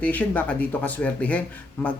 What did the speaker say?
Baka dito ka swertihin.